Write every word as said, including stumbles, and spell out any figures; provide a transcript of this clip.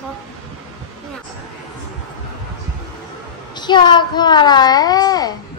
क्या खा रहा है?